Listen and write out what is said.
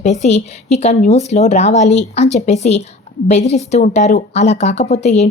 చెప్పేసి ఇక న్యూస్లో రావాలి అని చెప్పేసి బెదిరిస్తూ ఉంటారు. అలా కాకపోతే.